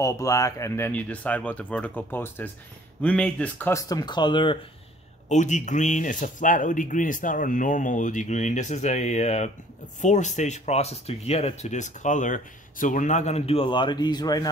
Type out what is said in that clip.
All black, and then you decide what the vertical post is. We made this custom color OD green. It's a flat OD green. It's not a normal OD green. This is a four-stage process to get it to this color. So we're not going to do a lot of these right now.